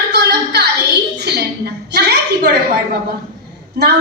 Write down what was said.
কোনো কালেই ছিলেন না। সে কি করে হয় বাবা? না।